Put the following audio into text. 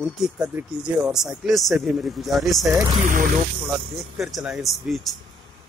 उनकी कद्र कीजिए। और साइकिलिस्ट से भी मेरी गुजारिश है कि वो लोग थोड़ा देख कर चलाएं इस बीच।